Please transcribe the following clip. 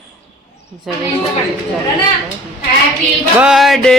सगळे फोटोशूट चालू आहे. बर्थडे.